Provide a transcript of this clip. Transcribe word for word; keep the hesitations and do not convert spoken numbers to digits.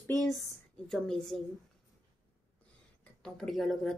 Piece is amazing, कितना बढ़िया लग रहा।